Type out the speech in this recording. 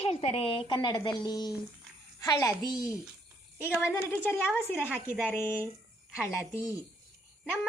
ಹೇಳ್ತಾರೆ ಕನ್ನಡದಲ್ಲಿ? ಹಳದಿ. ಈಗ ವಂದನ ಟೀಚರ್ ಯಾವ ಸೀರೆ ಹಾಕಿದ್ದಾರೆ? ಹಳದಿ. ನಮ್ಮ.